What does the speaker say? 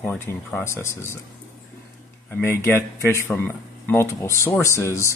Quarantine processes. I may get fish from multiple sources.